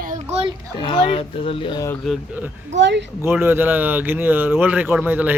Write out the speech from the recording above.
Gold gold. त्याचा gold. Gold, त्याला guinea world रेकॉर्डमध्ये त्याला हे.